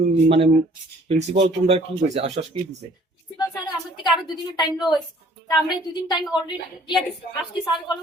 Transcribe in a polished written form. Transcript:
মানে প্রিন্সিপাল তোমরা কি কইছে, আশ্বাস কি দিছে? প্রিন্সিপাল স্যার আমার থেকে আরো দুদিনের টাইম লওয়া হয়েছে। তা আমরা এই দুদিন টাইম অলরেডি দিয়ে দিছি। আজকে স্যার।